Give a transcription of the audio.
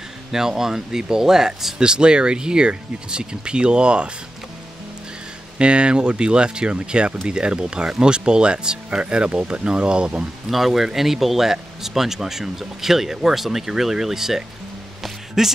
Now on the boletes, this layer right here, you can see can peel off. And what would be left here on the cap would be the edible part. Most boletes are edible, but not all of them. I'm not aware of any bolete sponge mushrooms that will kill you. At worst, they'll make you really, really sick. This